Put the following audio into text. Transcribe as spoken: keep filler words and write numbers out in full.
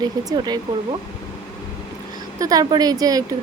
রেখেছি, ওটাই করব। তো তারপরে এই যে একটু।